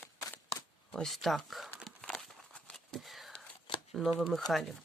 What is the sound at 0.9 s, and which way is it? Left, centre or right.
Speech, centre.